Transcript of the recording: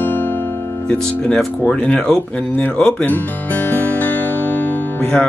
it's an F chord, and then open, we have